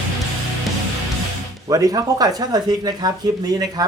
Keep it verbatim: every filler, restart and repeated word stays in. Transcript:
สวัสดีครับพบกับช่างทอยทิกนะครับคลิปนี้นะครับ